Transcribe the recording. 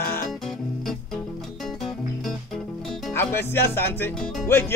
Akwasi Asante, woagye.